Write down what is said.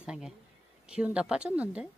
세상에. 기운 다 빠졌는데?